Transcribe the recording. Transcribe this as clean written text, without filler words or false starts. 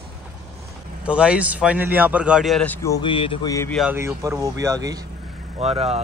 तो guys finally यहाँ पर गाड़ियाँ रेस्क्यू हो गई। ये देखो ये भी आ गई ऊपर, वो भी आ गई। और।